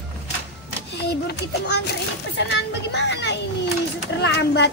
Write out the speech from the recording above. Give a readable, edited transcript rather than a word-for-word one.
Hei, baru kita mau antar ini pesanan, bagaimana ini? So terlambat.